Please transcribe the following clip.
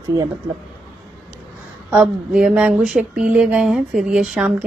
है मतलब। अब ये mango shake P ले गए हैं। फिर ये शाम के।